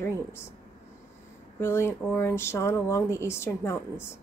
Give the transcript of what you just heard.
Dreams. Brilliant orange shone along the eastern mountains.